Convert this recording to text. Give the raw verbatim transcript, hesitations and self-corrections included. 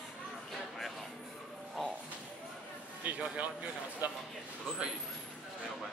还好。哦。你想想要，你有想要吃蛋吗？我都可以，没有关系。